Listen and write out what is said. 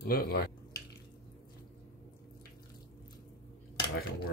Look like it worked.